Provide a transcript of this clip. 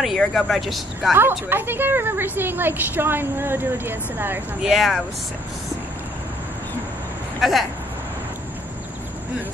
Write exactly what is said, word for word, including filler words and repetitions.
A year ago, but I just got hip to it. oh, I think I remember seeing like Straw and Lil do a dance to that or something. Yeah, it was sexy. Okay. Mm,